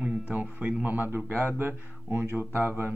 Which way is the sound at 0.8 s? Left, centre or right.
Right.